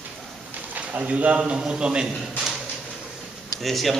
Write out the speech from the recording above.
Ayudarnos mutuamente. Le decíamos.